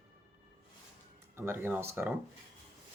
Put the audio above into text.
అందరికీ నమస్కారం.